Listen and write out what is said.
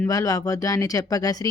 Involve అవ్వద్దు అని చెప్పగా.